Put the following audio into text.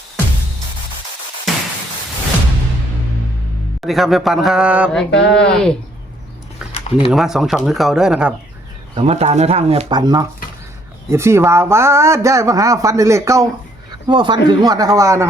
สวัสดีครับแม่ปันครับ สวัสดี นี่ก็มาสองช่องคือเก่าเด้อนะครับแต่มาตามในทางแม่ปันเนาะ FC ว่าย้ายมาหาฟันในเลขเก่า ว่าฟันถึงงวดนะครับว่านะ